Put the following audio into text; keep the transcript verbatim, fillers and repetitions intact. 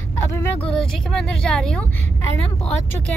अभी मैं गुरुजी के मंदिर जा रही हूँ एंड हम पहुँच चुके हैं।